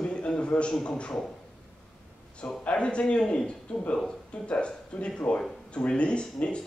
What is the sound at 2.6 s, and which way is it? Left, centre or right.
A man's voice, left.